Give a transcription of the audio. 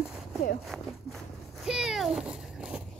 Two. Two.